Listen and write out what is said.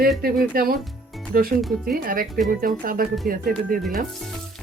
1 table চামচ রসুন কুচি আর 1 টেবিল চামচ আদা কুচি আছে, এটা দিয়ে দিলাম।